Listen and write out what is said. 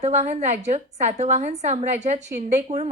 सातवाहन राज्य. सातवाहन साम्राज्यात शिंदे कुळ.